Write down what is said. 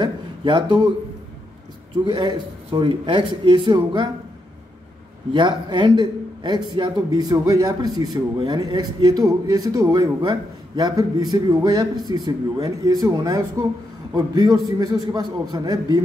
या तो चूँकि सॉरी एक्स ए से होगा या एंड एक्स या तो बी से होगा या फिर सी से होगा, यानी एक्स ए से तो होगा ही होगा, या फिर बी से भी होगा या फिर सी से भी होगा, यानी ए से होना है उसको और बी और सी में से उसके पास ऑप्शन है, बी।